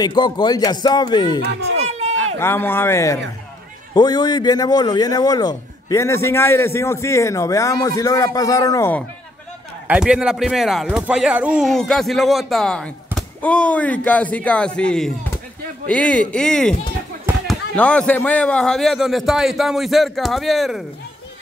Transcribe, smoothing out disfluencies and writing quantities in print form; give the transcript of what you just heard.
Coco, él ya sabe. Vamos a ver. Uy, uy, viene Bolo, viene Bolo. Viene sin aire, sin oxígeno. Veamos si logra pasar o no. Ahí viene la primera. Lo fallaron. Casi lo botan. Uy, casi, casi. Y. No se mueva, Javier. ¿Dónde está? Ahí está muy cerca, Javier.